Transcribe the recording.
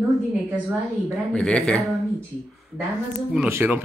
Ordine casuale i brani Vedete? Di Alvaro Amici, da Amazon. Uno si rompe.